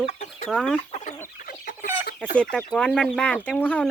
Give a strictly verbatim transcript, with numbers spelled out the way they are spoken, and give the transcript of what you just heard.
ของ เกษตรกรบ้านๆจังหมู่เฮา